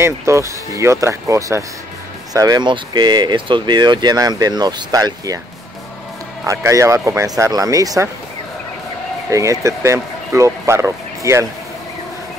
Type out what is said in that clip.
Y otras cosas. Sabemos que estos videos llenan de nostalgia. Acá ya va a comenzar la misa en este templo parroquial.